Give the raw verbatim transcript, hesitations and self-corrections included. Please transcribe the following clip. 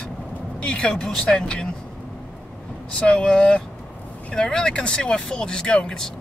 EcoBoost engine. So, uh, you know, I really can see where Ford is going. It's